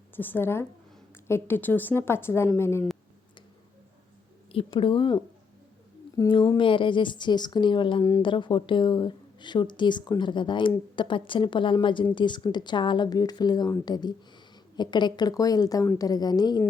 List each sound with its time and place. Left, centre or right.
0.2 s speech: centre
4.5 s speech: left